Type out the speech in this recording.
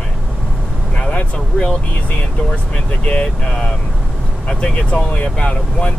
Now that's a real easy endorsement to get. I think it's only about a one.